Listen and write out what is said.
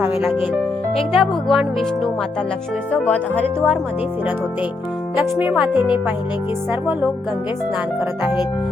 लागेल. एकदा भगवान विष्णू माता लक्ष्मी सोबत हरिद्वारमध्ये फिरत होते. लक्ष्मी मातेने पाहिले की सर्व लोक गंगेत स्नान करत आहेत.